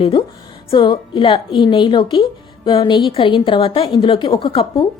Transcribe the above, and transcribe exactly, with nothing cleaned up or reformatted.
లేదు. సో ఇలా ఈ నెయ్యిలోకి, నెయ్యి కరిగిన తర్వాత ఇందులోకి ఒక కప్పు.